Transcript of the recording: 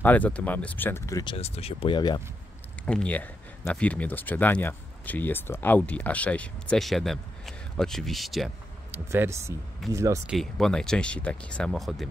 Ale za to mamy sprzęt, który często się pojawia u mnie na firmie do sprzedania, czyli jest to Audi A6 C7, oczywiście w wersji dieslowskiej, bo najczęściej takie samochody